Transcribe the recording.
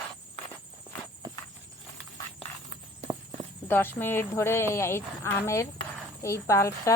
10 minute ধরে এই আমের এই পাল্পটা।